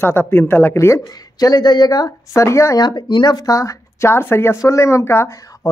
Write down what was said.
साथ आप 3 तला के लिए चले जाइएगा। सरिया यहाँ पे इनफ था, 4 सरिया 16 mm का।